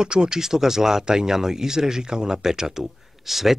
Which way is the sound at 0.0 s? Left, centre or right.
Right.